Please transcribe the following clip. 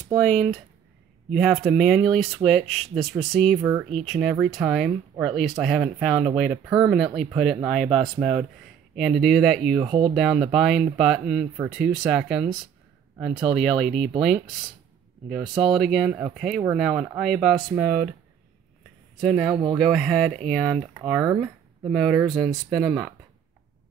Explained, you have to manually switch this receiver each and every time, or at least I haven't found a way to permanently put it in iBus mode. And to do that, you hold down the bind button for 2 seconds until the LED blinks and goes solid again. Okay, we're now in iBus mode. So now we'll go ahead and arm the motors and spin them up.